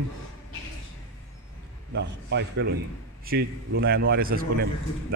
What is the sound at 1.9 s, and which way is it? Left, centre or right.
Speech, right.